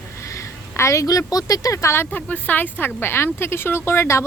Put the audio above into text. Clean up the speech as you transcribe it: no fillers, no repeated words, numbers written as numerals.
আর এগুলোর প্রত্যেকটার কালার থাকবে, সাইজ থাকবে এম থেকে শুরু করে।